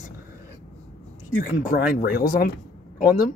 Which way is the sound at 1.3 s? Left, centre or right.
Left.